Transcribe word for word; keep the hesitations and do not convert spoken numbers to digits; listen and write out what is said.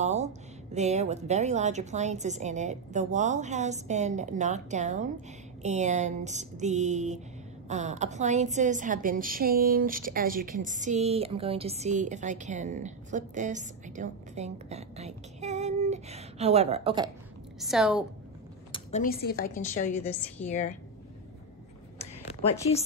There with very large appliances in it. The wall has been knocked down and the uh, appliances have been changed. As you can see, I'm going to see if I can flip this. I don't think that I can. However, okay, so let me see if I can show you this here. What you